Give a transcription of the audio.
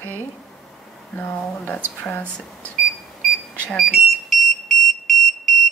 Okay, now let's press it, check it.